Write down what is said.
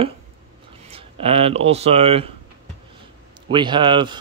And also we have